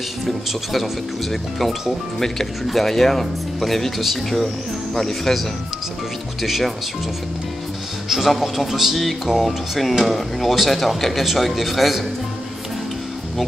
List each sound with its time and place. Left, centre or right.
1.3 s speech: centre
6.4 s speech: centre
8.1 s speech: centre